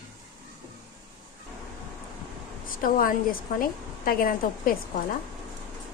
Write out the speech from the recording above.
Stove on చేసుకొని తగినంత ఉప్పు వేసుకోవాలా.